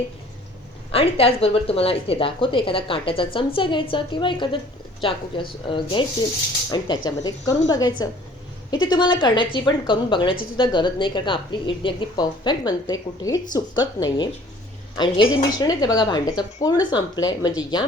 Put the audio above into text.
आणि त्याचबरोबर तुम्हाला इथे दाखवते, एखादा काट्याचा चमचा घ्यायचा किंवा एखादा चाकू घ्यायचे आणि त्याच्यामध्ये करून बघायचं. इथे तुम्हाला करण्याची पण करून बघण्याची सुद्धा गरज नाही, कारण का आपली इडली अगदी परफेक्ट बनते, कुठेही चुकत नाही आहे. आणि हे जे मिश्रण आहे ते बघा भांड्याचं पूर्ण संपलं आहे, म्हणजे या.